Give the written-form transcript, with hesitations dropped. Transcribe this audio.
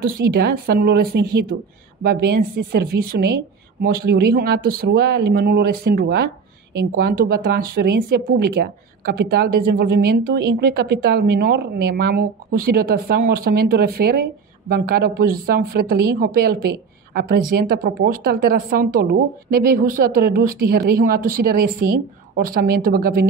117 ba bens e servisu ne'e mós liu rihun 252, enkuantu ba transferénsia públika, kapitál dezenvolvimentu inklui kapitál menór ne'e mamuk. Husi dotasaun orsamentu refere, bankada opozisaun Fretilin ho PLP aprezenta proposta alterasaun tolu ne'ebé husu atu redús tiha rihun 100 resin orsamentu ba gabinete.